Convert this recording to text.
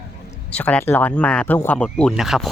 ช็อกโกแลตร้อนมาเพิ่มความอบอุ่นนะครับ